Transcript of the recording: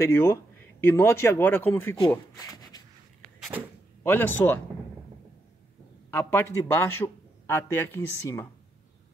Anterior e note agora como ficou. Olha só, a parte de baixo até aqui em cima.